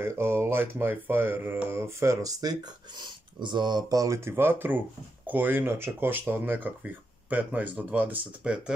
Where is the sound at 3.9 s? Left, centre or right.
Right; by 8.7 s centre.